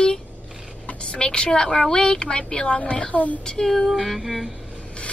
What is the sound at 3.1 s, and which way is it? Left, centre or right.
Speech, left.